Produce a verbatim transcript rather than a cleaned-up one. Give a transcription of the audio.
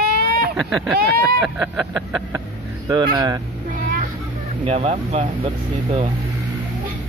Tuh nah. Nggak apa-apa, bersih tuh.